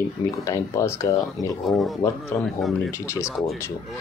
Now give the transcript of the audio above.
మీకు టైంపాస్గా మీరు work from home నుంచి చేసుకోవచ్చు.